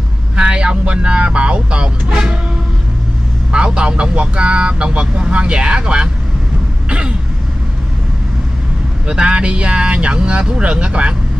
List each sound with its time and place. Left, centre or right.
0.4 s speech: right
3.5 s speech: centre
6.9 s cough: right
9.0 s speech: centre